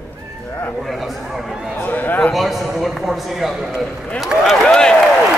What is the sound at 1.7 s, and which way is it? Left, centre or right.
Speech, left.